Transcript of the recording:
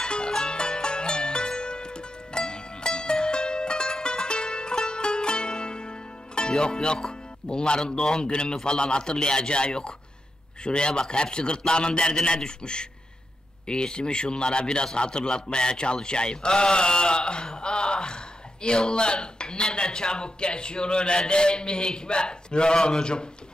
Yok yok, bunların doğum günümü falan hatırlayacağı yok. Şuraya bak, hepsi gırtlağının derdine düşmüş. İyisi mi şunlara biraz hatırlatmaya çalışayım. Ah ah, yıllar ne de çabuk geçiyor, öyle değil mi Hikmet? Ya anacığım.